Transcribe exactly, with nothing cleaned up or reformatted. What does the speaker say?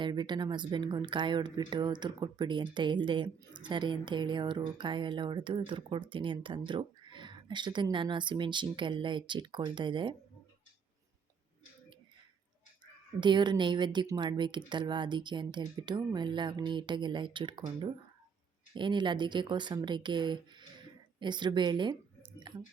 ಹೇಳ್ಬಿಟ್ಟು ನಮ್ಮ ಹಸ್ಬೆಂಡ್ಗೆ ಒಂದು ಕಾಯಿ ಹೊಡೆದ್ಬಿಟ್ಟು ತುರ್ಕೊಟ್ಬಿಡಿ ಅಂತ ಹೇಳಿದೆ. ಸರಿ ಅಂತ ಹೇಳಿ ಅವರು ಕಾಯಿ ಎಲ್ಲ ಹೊಡೆದು ತುರ್ಕೊಡ್ತೀನಿ ಅಂತಂದರು. ಅಷ್ಟೊತ್ತಿಗೆ ನಾನು ಹಸಿಮೆಣ್ಸಿನ್ಕಾಯಿ ಎಲ್ಲ ಹೆಚ್ಚಿಟ್ಕೊಳ್ತಾಯಿದ್ದೆ. ದೇವ್ರ ನೈವೇದ್ಯಕ್ಕೆ ಮಾಡಬೇಕಿತ್ತಲ್ವ, ಅದಕ್ಕೆ ಅಂತ ಹೇಳ್ಬಿಟ್ಟು ಎಲ್ಲ ನೀಟಾಗೆಲ್ಲ ಹೆಚ್ಚಿಟ್ಕೊಂಡು, ಏನಿಲ್ಲ, ಅದಕ್ಕೆ ಕೋಸಂಬರಿಗೆ ಹೆಸ್ರುಬೇಳೆ.